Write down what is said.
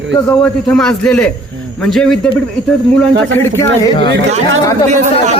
इतकं गवत इथं माजलेलं आहे, म्हणजे विद्यापीठ इथं मुलांच्या खिडक्या आहेत.